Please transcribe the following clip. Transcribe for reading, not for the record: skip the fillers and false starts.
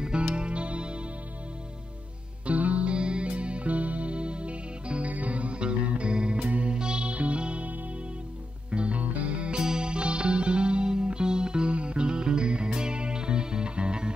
(no speech)